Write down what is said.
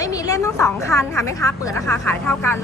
ไม่มีเล่มทั้งสองคันค่ะแม่ค้าเปิดราคาขายเท่ากัน